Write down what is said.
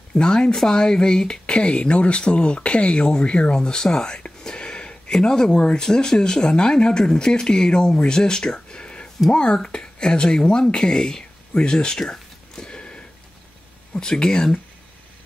958K. Notice the little K over here on the side. In other words, this is a 958 ohm resistor marked as a 1K resistor. Once again,